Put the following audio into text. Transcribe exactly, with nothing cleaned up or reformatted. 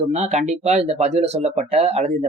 கண்டிப்பா இந்த பதிவுல சொல்லப்பட்ட அல்லது இந்த.